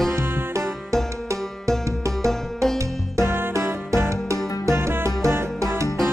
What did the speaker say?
(no speech)